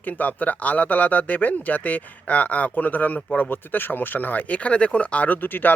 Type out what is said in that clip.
কিন্তু আপনারা আলাদা আলাদা দেবেন, যাতে কোনো ধরনের পরবর্তীতে সমস্যা না হয়। এখানে দেখুন আরও দুটি ডাল।